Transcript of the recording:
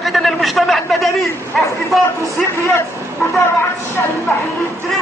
أن المجتمع المدني وفي إطار تنسيقية متابعة الشأن المحلي.